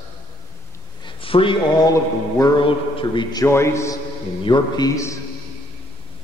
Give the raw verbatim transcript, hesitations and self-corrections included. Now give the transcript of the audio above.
Free all of the world to rejoice in your peace.